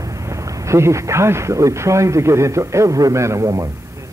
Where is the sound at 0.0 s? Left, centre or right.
Right.